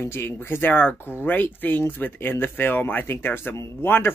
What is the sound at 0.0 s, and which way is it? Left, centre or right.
Speech, left.